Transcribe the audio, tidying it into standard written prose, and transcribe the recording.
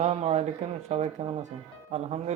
আসসালামু আলাইকুম, সবাই কেমন আছেন? আলহামদুলিল্লাহ।